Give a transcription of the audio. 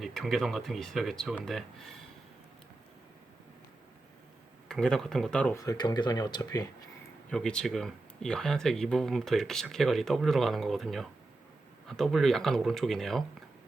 경계선 같은 게 있어야겠죠. 근데 경계선 같은 거 따로 없어요. 경계선이 어차피 여기 지금 이 하얀색 이 부분부터 이렇게 시작해가지고 W로 가는 거거든요. 아, W 약간 오른쪽이네요.